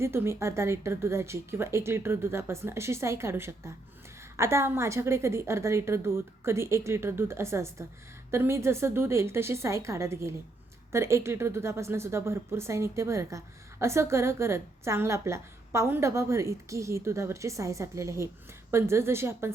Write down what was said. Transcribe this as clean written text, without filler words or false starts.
तुम्ही अर्धा लिटर दुधाची किंवा 1 लिटर दुधापासून अशी साय काढू शकता. आता माझ्याकडे कधी अर्धा लिटर दूध, कधी 1 लिटर दूध असं असतं, तर मी जसं दूध येईल तशी साय काढत गेले. तर 1 लिटर दुधापासून सुद्धा भरपूर साय निघते बरं का. असं करत करत चांगला आपला पाऊण डबाभर इतकी ही दुधावरची साय साठलेली आहे. पण जसजशी आपण